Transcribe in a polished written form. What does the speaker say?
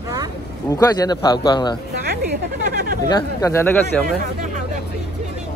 啊？5块钱的跑光了。哪里？你看刚才那个小妹。好的好的，去。